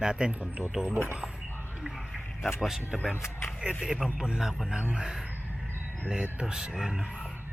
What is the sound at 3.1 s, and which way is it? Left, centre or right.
Speech, left.